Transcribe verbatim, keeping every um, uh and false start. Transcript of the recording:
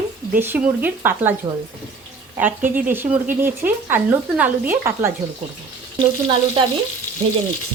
দেশি মুরগির পাতলা ঝোল। এক কেজি দেশি মুরগি নিয়েছি আর নতুন আলু দিয়ে পাতলা ঝোল করব। নতুন আলুটা আমি ভেজে নিচ্ছি।